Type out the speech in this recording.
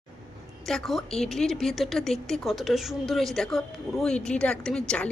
দেখো ইডলির ভেতরটা দেখতে কতটা সুন্দর হয়েছে। দেখো পুরো ইডলিটা একদমই জালি।